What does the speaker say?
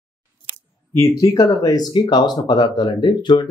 ఈ 3 కలర్ రైస్కి కావాల్సిన పదార్థాలండి చూడండి.